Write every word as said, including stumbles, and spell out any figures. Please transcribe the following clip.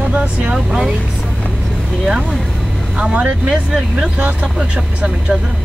Odası ya, bro. Ya mı? Amar etmezler gibi de tuaz tapı şapkası çadır.